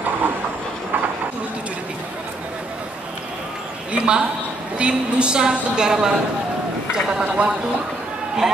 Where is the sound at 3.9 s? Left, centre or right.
Right.